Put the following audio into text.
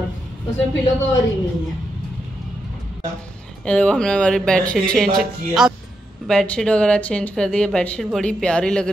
उसमें pillow cover ही नहीं है। ये देखो हमने हमारी बेडशीट वगैरह चेंज कर दी है। बेडशीट बड़ी प्यारी लग।